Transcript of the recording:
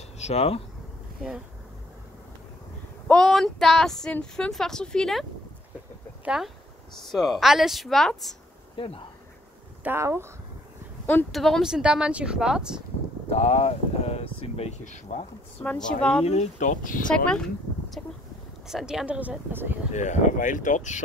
Schau. Ja. Und das sind fünffach so viele. Da. So. Alles schwarz. Genau. Da auch. Und warum sind da manche schwarz? Da sind welche schwarz. Manche Waben. Dort Zeig mal. Zeig mal. Das ist die andere Seite. Also hier. Ja, weil dort schon.